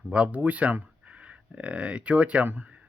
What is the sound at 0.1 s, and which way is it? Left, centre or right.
Speech, right.